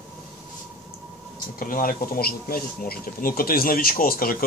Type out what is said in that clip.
Кардинале кого-то может отметить, можете. Ну, кто-то из новичков, скажи,